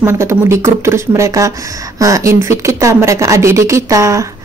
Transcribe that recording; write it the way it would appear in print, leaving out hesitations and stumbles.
Cuman ketemu di grup terus mereka invite kita, mereka ADD kita.